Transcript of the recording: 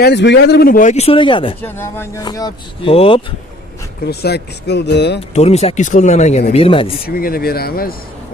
Bo'lgandir buni boyagi so'ragani. Namanganga olib chiqdik. Xo'p. 48 qildi. 4800 qildi Namanganda, bermadingiz. 3000gina beramiz.